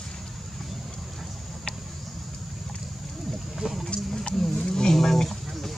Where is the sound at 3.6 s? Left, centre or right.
Right.